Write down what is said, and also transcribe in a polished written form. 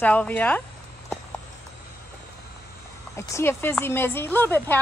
Salvia. Itea Fizzy Mizzy, a little bit past.